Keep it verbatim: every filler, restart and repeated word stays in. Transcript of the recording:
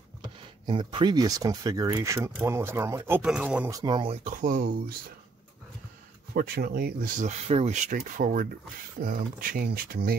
In the previous configuration, one was normally open and one was normally closed. Fortunately, this is a fairly straightforward um, change to make.